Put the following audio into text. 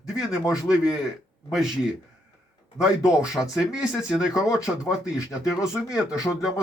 Дві неможливі межі. Найдовша — це місяць і найкоротша — 2 тижні. Ти розумієте, що для